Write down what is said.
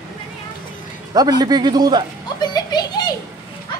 बिल्ली पी गई दूध। ओ बिल्ली पी गई।